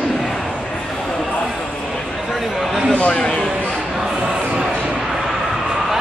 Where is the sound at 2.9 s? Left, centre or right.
Left.